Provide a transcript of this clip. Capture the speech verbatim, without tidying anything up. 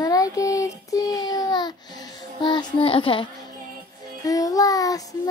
That I gave to you last night. Okay. Last night.